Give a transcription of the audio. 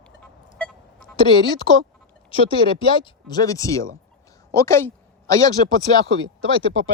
3 рідко, 4-5 вже відсіяла. Окей. А як же по цвяхові? Давайте по